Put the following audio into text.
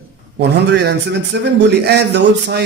177 بيقول لي at the website.